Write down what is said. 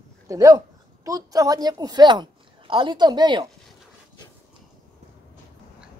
Entendeu? Tudo travadinha com ferro. Ali também, ó.